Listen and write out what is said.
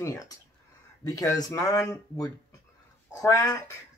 Because mine would crack.